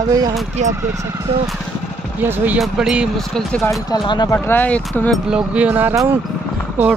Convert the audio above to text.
अब यहाँ की आप देख सकते हो। यस भैया, बड़ी मुश्किल से गाड़ी चलाना पड़ रहा है। एक तो मैं ब्लॉग भी बना रहा हूँ और।